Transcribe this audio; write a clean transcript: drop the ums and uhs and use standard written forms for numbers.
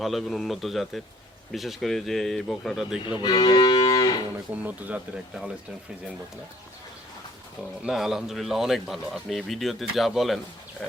ভালো এবং উন্নত জাতের। বিশেষ করে যে এই বকনাটা দেখলে বোঝা যায় অনেক উন্নত জাতের একটা হলস্টাইন ফ্রিজিয়ান বকনা। তো না, আলহামদুলিল্লাহ অনেক ভালো। আপনি ভিডিওতে যা বলেন।